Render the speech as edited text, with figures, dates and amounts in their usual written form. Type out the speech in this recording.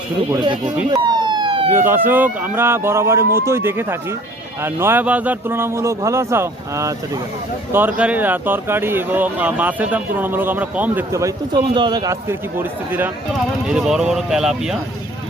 শুরু করেছে কপি। প্রিয় দর্শক, আমরা বরাবরের মতোই দেখে থাকি আর নয়াবাজার তুলনামূলক ভালো আছো? আচ্ছা ঠিক আছে। তরকারি এবং মাছের দাম তুলনামূলক আমরা কম দেখতে পাই। তো চলুন যাওয়া যাক আজকের কি পরিস্থিতিটা। এই যে বড় বড় তেলাপিয়া।